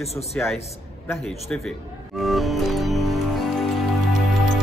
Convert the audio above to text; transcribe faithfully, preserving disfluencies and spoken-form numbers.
Sociais da Rede T V.